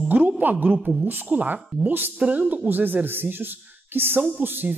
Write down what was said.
Grupo a grupo muscular, mostrando os exercícios que são possíveis.